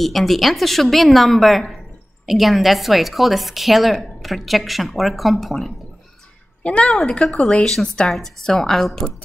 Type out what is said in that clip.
And the answer should be a number. Again, that's why it's called a scalar projection or a component. And now the calculation starts. So I will put